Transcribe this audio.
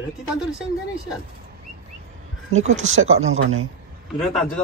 Ditandur sing kene sian. Niku tesik kok nang kene. Ini tandur.